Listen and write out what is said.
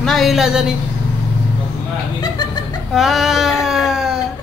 नाही इलाजानी. हा.